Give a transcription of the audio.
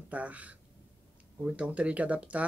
Ou então terei que adaptar.